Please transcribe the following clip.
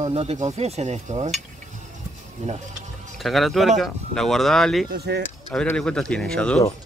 No te confíes en esto, ¿eh? Mirá. Saca la tuerca, la guarda Ale. Entonces, a ver, Ale, ¿cuántas tiene ya? ¿Dos?